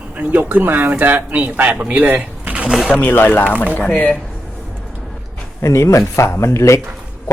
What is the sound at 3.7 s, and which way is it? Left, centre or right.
Speech, left.